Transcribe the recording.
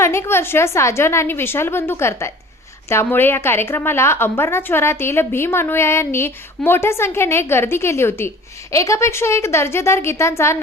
अनेक वर्ष साजन आणि विशाल बंधू करतायत. त्यामुळे या कार्यक्रमाला अंबरनाथ शहरातील भीम अनुयायांनी मोठ्या संख्येने गर्दी केली होती. एकापेक्षा एक दर्जेदार गीतांचा.